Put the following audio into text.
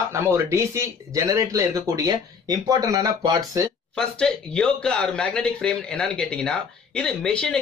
நம்ம ஒரு டிசி ஜெனரேட்டர்ல இருக்கக்கூடிய இம்பார்ட்டன்டான parts. First yoke or magnetic frame என்னன்னு கேட்டீங்கன்னா, இது மெஷினுக்கு.